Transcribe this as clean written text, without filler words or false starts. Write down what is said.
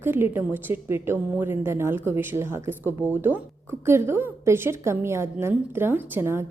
Cooker lid ಮುಚ್ಚಿಟ್ಬಿಟ್ಟು 3ರಿಂದ 4 whistle ಹಾಕಿಸ್ಕೋಬಹುದು. ಕುಕ್ಕರ್ದು pressure ಕಮ್ಮಿ ಆದ ನಂತರ ಚೆನ್ನಾಗಿ.